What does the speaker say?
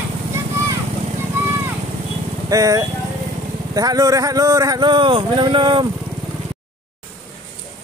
Eh, rehat lu, rehat lu, rehat lu. Minum, minum.